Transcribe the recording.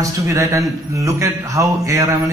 Has to be right, and look at how A.R. Rahman.